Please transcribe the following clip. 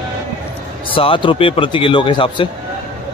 7 रुपये प्रति किलो के हिसाब से।